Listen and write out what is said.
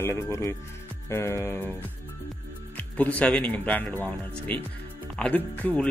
அல்லது ஒரு புதுசாகவே நீங்கள் பிராண்டட் வாங்கினாலும் சரி, அதுக்கு உள்ள.